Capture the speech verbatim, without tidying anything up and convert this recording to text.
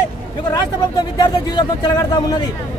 ఈ యొక్క రాష్ట్ర ప్రభుత్వం విద్యార్థుల జీవితంతో చెలగడతా ఉన్నది.